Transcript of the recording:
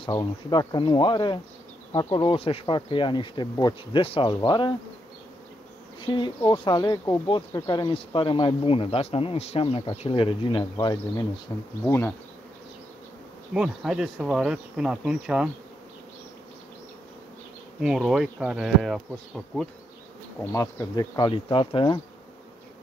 Sau nu. Și dacă nu are, acolo o să-și facă ea niște boci de salvare și o să aleg o boță pe care mi se pare mai bună. Dar asta nu înseamnă că acele regine, vai de mine, sunt bune. Bun, haideți să vă arăt până atunci un roi care a fost făcut cu o matcă de calitate.